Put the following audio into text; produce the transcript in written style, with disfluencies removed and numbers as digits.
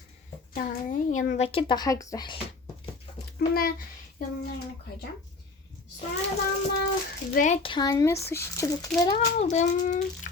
Yani yanındaki daha güzel. Bunu yanına koyacağım. Sonradan da ve kendime sushi çubukları aldım.